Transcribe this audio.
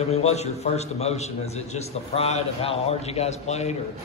I mean, what's your first emotion? Is it just the pride of how hard you guys played, or?